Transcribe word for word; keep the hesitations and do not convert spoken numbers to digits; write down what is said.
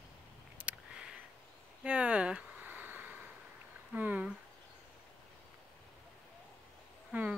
Yeah. Hmm. Hmm.